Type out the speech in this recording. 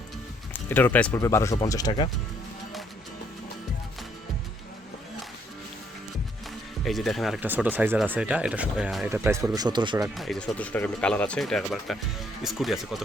এটারও প্রাইস পড়বে 1250 টাকা। এই যে দেখেন আরেকটা ছোটো সাইজের আছে, এটা এটা এটা প্রাইস পড়বে 1700 টাকা। এই যে 1700 টাকার কালার আছে। এটা আবার একটা স্কুটি আছে, কত।